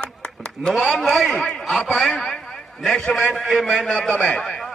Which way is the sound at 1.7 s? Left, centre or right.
Centre.